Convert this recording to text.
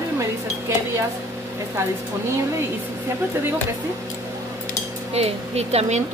Y me dices qué días está disponible y siempre te digo que sí. Y también.